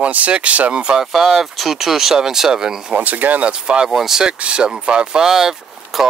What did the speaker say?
516-755-2277. Once again, that's 516-755. Call.